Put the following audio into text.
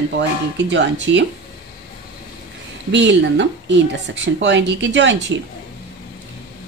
പോയിന്റിലേക്ക് ജോയിൻ ചെയ്യും. ബിയിൽ നിന്നും ഈ ഇന്റർസെക്ഷൻ പോയിന്റിലേക്ക് ജോയിൻ ചെയ്യും.